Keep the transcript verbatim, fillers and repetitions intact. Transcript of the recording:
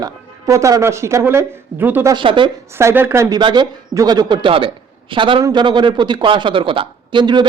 প্রতারণার শিকার হলে দ্রুততার সাথে সাইবার ক্রাইম বিভাগে যোগাযোগ করতে হবে। সাধারণ জনগণের প্রতি কড়া সতর্কতা। কেন্দ্রীয়।